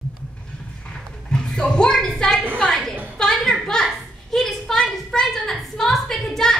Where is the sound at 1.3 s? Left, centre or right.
Centre.